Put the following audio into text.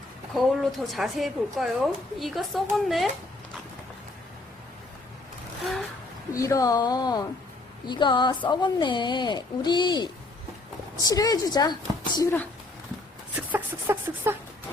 거울로 더 자세히 볼까요? 이가 썩었네? 이런, 이가 썩었네. 우리 치료해주자. 지우라. 슥싹 슥싹 슥싹.